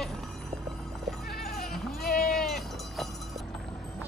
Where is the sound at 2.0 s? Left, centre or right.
Left.